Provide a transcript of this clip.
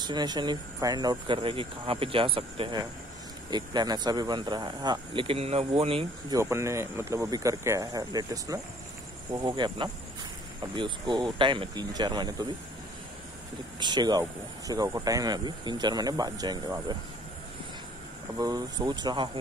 Destination ही find out कर रहे हैं कि कहाँ पे जा सकते हैं। एक प्लान ऐसा भी बन रहा है, हाँ, लेकिन वो नहीं जो अपन ने मतलब अभी करके आया है लेटेस्ट में, वो हो गया अपना। अभी उसको टाइम है 3-4 महीने, तो भी शेगांव को टाइम है अभी, 3-4 महीने बाद जाएंगे वहाँ पे। अब सोच रहा हूँ।